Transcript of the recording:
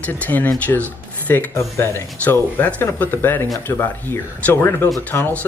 To 10 inches thick of bedding. So that's gonna put the bedding up to about here. So we're gonna build a tunnel